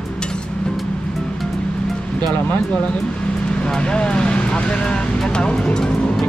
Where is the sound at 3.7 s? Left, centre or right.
Left.